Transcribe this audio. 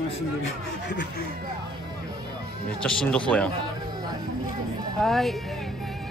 めっちゃしんどそうやん。はい。